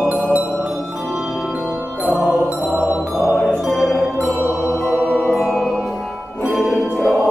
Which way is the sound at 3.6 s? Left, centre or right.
Centre.